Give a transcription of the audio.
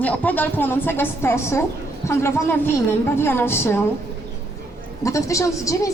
Nieopodal płonącego stosu handlowano winem, bawiono się. Gdy w